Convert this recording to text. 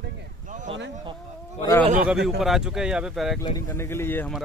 और हम लोग अभी ऊपर आ चुके हैं यहाँ पे पैराग्लाइडिंग करने के लिए। ये हमारा।